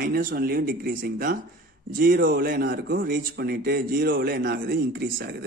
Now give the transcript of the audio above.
-1லேயும் decreasing தான். ஜீரோவில் என்ன இருக்கும்? ரீச் பண்ணிட்டு ஜீரோவில் என்ன ஆகுது? இன்க்ரீஸ் ஆகுது.